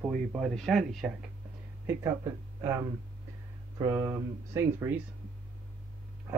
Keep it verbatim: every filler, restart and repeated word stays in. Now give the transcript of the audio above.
For you by the Shandy Shack, picked up at, um, from Sainsbury's.